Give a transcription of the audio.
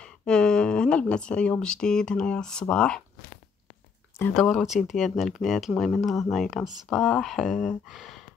هنا البنات يوم جديد، هنايا الصباح، هذا هو الروتين ديالنا البنات. المهم هنايا كان الصباح.